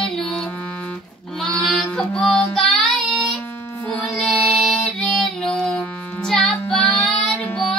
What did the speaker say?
রেণু, মাখবো গায়ে ফুলের রেণু, চাপার।